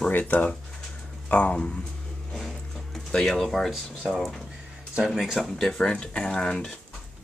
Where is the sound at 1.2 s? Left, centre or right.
Left.